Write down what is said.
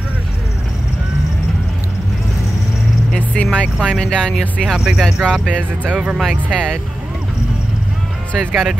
You see Mike climbing down, you'll see how big that drop is. It's over Mike's head. So he's got to